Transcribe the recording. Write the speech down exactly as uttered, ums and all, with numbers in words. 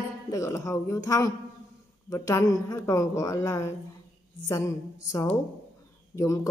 Ta gọi là hầu giao thông. Và tranh hay còn gọi là dành số. Dụng.